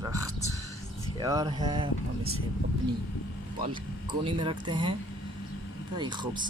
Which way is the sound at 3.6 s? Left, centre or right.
Centre.